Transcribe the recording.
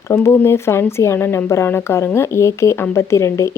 ரொம்பவுமே ஃபேன்சியான நம்பரான காருங்க. AK 52.